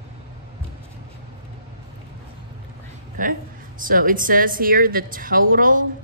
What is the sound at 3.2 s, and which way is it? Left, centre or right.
A woman's voice, right.